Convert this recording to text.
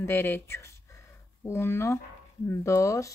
Derechos. 1, 2.